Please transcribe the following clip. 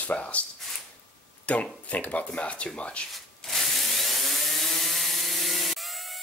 Fast. Don't think about the math too much.